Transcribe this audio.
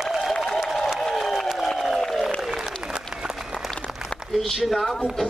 Ichi.